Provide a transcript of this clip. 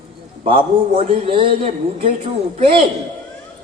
বাবু বলিলেন, বুঝেছ উপেন?